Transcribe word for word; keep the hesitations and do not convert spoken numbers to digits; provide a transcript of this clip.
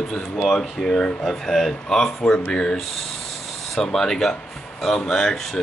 This vlog here. I've had all four beers. Somebody got um action.